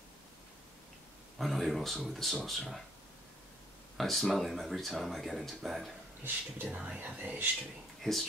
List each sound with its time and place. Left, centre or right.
1.4 s speech: centre
4.0 s speech: centre
6.2 s speech: right
8.0 s speech: centre